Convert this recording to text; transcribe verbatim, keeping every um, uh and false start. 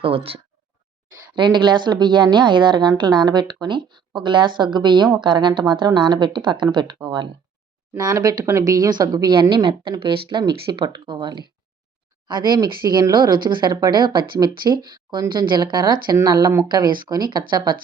రెండు గ్లాసుల బియ్యాన్ని ఐదారు గంటలు నానబెట్టుకొని ఒక గ్లాస్ సగ్గు బియ్యం ఒక అరగంట మాత్రం నానబెట్టి పక్కన పెట్టుకోవాలి. నానబెట్టుకున్న బియ్యం సగ్గు బియ్యాన్ని మెత్తని పేస్ట్లా మిక్సీ పట్టుకోవాలి. అదే మిక్సీ గిన్నెలో రుచికి సరిపడే పచ్చిమిర్చి, కొంచెం జీలకర్ర, చిన్న అల్లం ముక్క వేసుకొని కచ్చా పచ్చ.